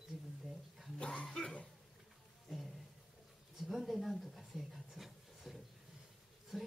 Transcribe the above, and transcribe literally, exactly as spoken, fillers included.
自分で考えまして、えー、自分で何とか生活をする。それ。